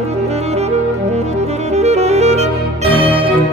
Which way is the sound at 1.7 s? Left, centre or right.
Right.